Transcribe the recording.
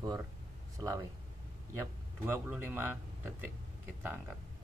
Bor selawe. Yap, 25 detik kita angkat.